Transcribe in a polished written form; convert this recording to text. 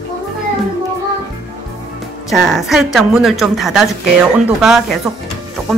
자, 사육장 문을 좀 닫아줄게요. 온도가 계속 조금.